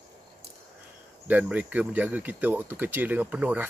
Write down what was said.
Dan mereka menjaga kita waktu kecil dengan penuh rasa.